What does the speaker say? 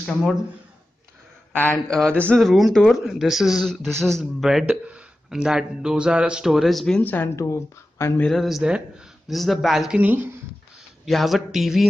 Commode. And this is the room tour. This is bed, and that those are storage bins, and one mirror is there. This is the balcony. You have a TV.